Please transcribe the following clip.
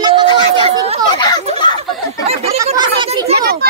Nakakuha siya 5.